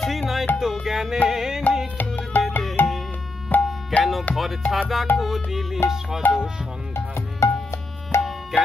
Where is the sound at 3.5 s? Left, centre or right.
Left.